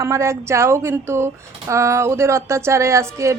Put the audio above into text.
আমার এক যাও কিন্তু ওদের অত্যাচারে আজকে।